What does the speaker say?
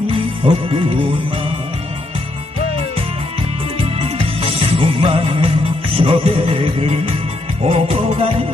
없구나. 수많은 저 배들은 오고 가는.